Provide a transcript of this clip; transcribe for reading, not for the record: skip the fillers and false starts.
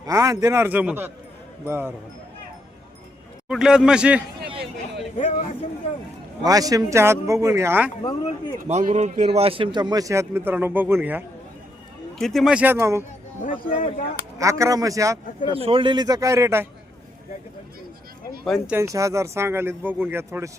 हा, देणार जमून. बर बर. कुठल्या आहेत म्हशी? वाशिमच्या हात बघून घ्या. हा, मंगरुळपीर वाशिमच्या म्हशी हात मित्रांनो, बघून घ्या. किती म्हशी आहेत मामा? 11 म्हशी आहेत. सोडलेलीचा काय रेट आहे? 85,000 सांगालेत, बघून घ्या थोडेसे.